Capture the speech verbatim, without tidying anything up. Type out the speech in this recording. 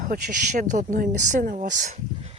Хочу ще до одної місцини вас.